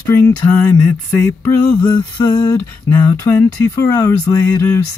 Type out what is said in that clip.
Springtime, it's April the 3rd, now 24 hours later.